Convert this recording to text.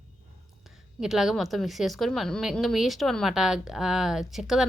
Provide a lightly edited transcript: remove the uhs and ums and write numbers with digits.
ఇట్లాగా మొత్తం మిక్స్ చేసుకొని మనం ఇంకా మీ ఇష్టం అనమాట. చిక్కదనం.